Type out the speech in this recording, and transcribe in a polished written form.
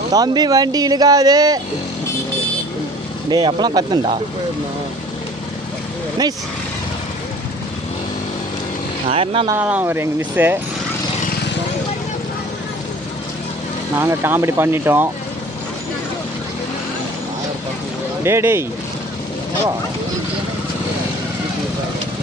தம்பி வண்டி இழுக்காது. டேய் அப்பெல்லாம் கத்துண்டா. மிஸ் நான் இருந்தால் நல்லா தான் வரும் எங்கள் மிஸ்ஸு. நாங்கள் காமெடி பண்ணிட்டோம். டேய் டேய்.